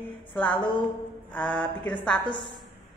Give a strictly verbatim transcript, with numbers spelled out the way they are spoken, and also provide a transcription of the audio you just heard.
Selalu uh, bikin status.